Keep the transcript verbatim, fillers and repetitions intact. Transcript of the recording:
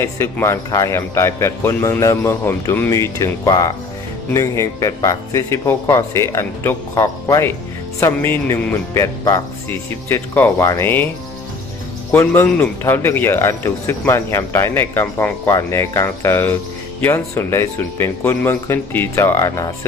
ซึกมานคาแหมตายแปดคนเมืองเนเมืองห่มจุ่มมีถึงกว่า หนึ่งแห่งแปดปากสี่สิบหกข้อเสอันตกขอกไว้ซ้ำมีหนึ่งหมื่นแปดปากสี่สิบเจ็ดข้อว่านี้ คนเมืองหนุ่มเท่าเล็กใหญ่อันถูกซึกมันแหมตายในกำพองกว่าในกลางเจอย้อนสุนเลยสุนเป็นคนเมืองขึ้นตีเจ้าอาณา